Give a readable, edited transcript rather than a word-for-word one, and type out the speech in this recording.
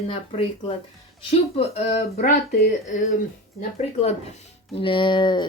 Наприклад, щоб брати, наприклад,